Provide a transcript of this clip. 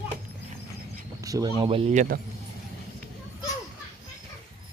Kishubhai mobile લઈ જતો.